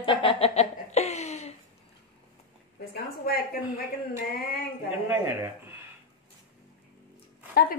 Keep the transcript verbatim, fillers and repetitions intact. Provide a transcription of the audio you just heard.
Wis kang suweken, wae keneng. Keneng ya. Tapi.